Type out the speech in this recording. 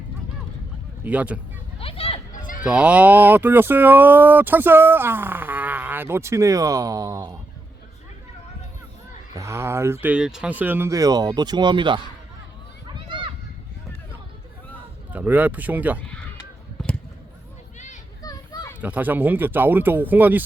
이하준. 자, 뚫렸어요. 찬스. 아, 놓치네요. 자, 1대1 찬스였는데요. 놓치고 맙니다. 자, 로얄 FC 공격. 자, 다시 한번 공격. 자, 오른쪽 공간.